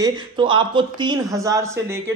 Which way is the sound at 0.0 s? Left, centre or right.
Centre.